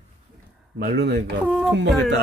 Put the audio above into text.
말로는 이거 품목에 따라.